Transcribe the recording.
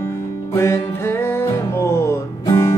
Quên thế một.